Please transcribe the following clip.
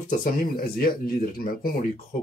تصاميم الازياء اللي درت معكم.